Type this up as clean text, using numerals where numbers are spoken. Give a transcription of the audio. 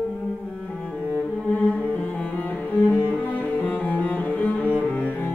(no speech)